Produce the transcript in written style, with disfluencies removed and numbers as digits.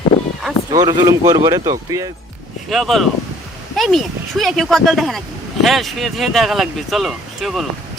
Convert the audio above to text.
জোর জুলুম করবো রে তো তুই। শুয়ে পড়ো। এই মেয়ে, শুয়ে কেউ কদবেল দেখে নাকি? হ্যাঁ, শুয়ে শুয়ে দেখা লাগবে, চলো শুয়ে পড়ো।